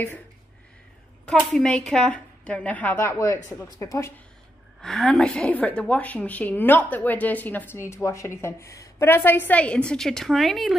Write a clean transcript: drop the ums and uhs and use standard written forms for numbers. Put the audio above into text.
Coffee maker. Don't know how that works. It looks a bit posh. And my favourite, the washing machine. Not that we're dirty enough to need to wash anything. But as I say, in such a tiny